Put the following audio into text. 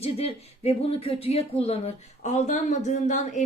Ve bunu kötüye kullanır. Aldanmadığından.